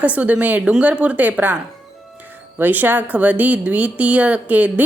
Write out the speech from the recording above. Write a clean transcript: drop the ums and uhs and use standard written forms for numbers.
સુદ મેં ડુંગરપુર તે પ્રાણ. વૈશાખ વદી દ્વિતીય કે.